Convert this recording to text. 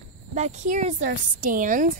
Back here is our stand.